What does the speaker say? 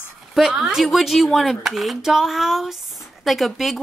But would you want a big dollhouse? Like a big